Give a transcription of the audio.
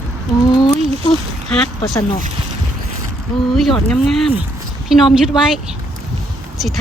โอ้ย อุ๊ย หักปะสนอก โอ้ย ยอดงามๆ พี่น้อมยึดไว้ สิ